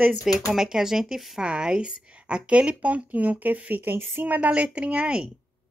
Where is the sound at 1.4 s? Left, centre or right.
Centre.